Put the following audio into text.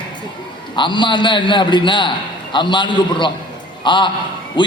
அம்மான்னா என்ன அப்படின்னா அம்மான்னு கூப்பிடுறோம். ஆ.